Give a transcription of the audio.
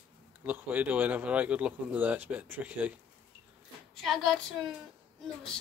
Look what you're doing, have a right good look under there, it's a bit tricky. Shall I go to another